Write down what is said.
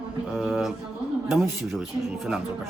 Да ми всі вже виснажені фінансово.